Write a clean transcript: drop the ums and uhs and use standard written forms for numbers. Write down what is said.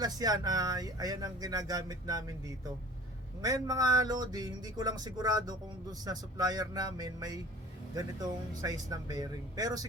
Yan, ayan ang ginagamit namin dito. Ngayon mga Lodi, hindi ko lang sigurado kung dun sa supplier namin may ganitong size ng bearing. Pero